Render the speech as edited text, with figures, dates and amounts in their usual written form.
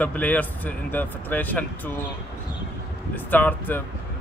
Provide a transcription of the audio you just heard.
The players in the federation to start.